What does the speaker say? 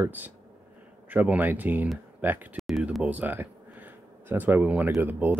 Treble 19, back to the bullseye. So that's why we want to go the bull.